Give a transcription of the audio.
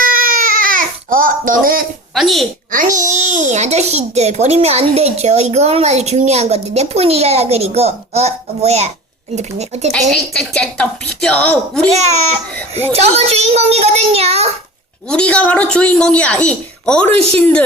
어, 너는? 아니. 아니, 아저씨들 버리면 안 되죠. 이거 얼마나 중요한 건데. 내 폰이잖아, 그리고. 어, 뭐야. 안 잡히네. 어쨌든. 에이, 에이, 너 비켜. 우리 그래. 저도 주인공이거든요. 우리가 바로 주인공이야. 이 어르신들.